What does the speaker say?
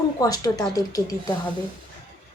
কষ্ট তাদেরকে দিতে হবে।